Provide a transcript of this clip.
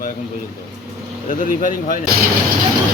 এখন পর্যন্ত এটা তো রিপেয়ারিং হয় না।